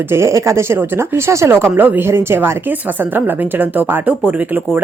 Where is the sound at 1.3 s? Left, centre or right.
Right.